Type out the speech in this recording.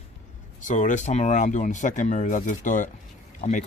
So this time around, I'm doing the second mirrors. I just thought I make